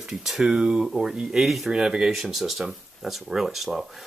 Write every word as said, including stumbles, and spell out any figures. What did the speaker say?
fifty-two or E eighty-three navigation system. That's really slow.